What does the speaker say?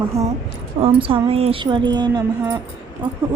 ఓం సమయేశ్వర్యై నమః.